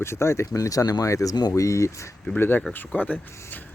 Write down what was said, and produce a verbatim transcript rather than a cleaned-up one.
Почитайте, хмельничани, маєте змогу її в бібліотеках шукати.